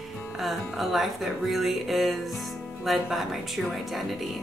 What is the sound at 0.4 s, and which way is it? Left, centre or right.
Speech, centre.